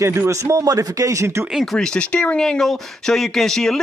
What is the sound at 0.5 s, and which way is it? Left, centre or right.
Speech, right.